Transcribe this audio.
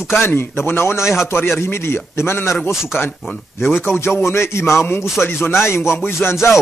Usukani, ndapvo naona ye hatwari ya rihimilia. Nde mana narengo usukani. Ono. Leo eka udja uono ye imamu nguswalizo nayi ngwambo izo yandzao.